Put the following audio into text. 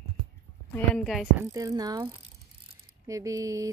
Ayan guys, until now, maybe.